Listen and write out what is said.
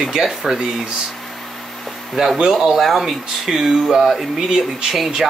To get for these that will allow me to immediately change out.